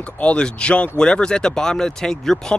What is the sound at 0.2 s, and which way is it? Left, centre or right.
Speech, centre.